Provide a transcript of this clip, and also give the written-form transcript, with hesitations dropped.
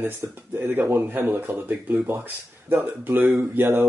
And they got one in Hemel called the Big Blue Box. Got blue, yellow.